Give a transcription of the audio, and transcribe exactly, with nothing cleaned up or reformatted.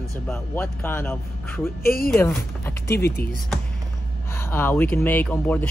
About what kind of creative activities uh, we can make on board the